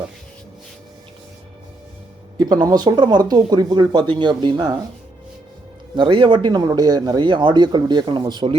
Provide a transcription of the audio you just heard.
இப்போ நம்ம சொல்கிற மருத்துவ குறிப்புகள் பார்த்தீங்க அப்படின்னா நிறைய வாட்டி நம்மளுடைய நிறைய ஆடியோக்கள் வீடியோக்கள் நம்ம சொல்லி.